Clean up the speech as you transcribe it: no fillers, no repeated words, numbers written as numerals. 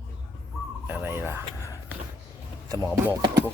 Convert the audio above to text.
อะไรล่ะ สมอบกพวก